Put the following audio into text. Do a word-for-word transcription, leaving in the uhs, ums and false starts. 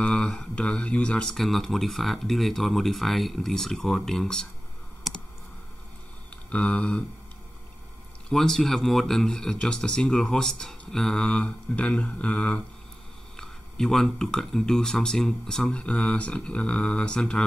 The users cannot modify, delete or modify these recordings. Uh, once you have more than just a single host, uh, then uh, you want to do something, some uh, uh, central.